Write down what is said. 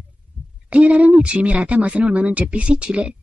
Era rănit și mi-era teamă să nu-l mănânce pisicile.